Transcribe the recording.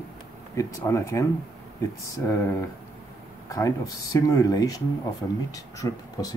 It's on again. It's a kind of simulation of a mid-trip position.